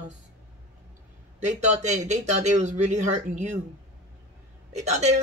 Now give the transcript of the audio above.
They thought they was really hurting you. They thought they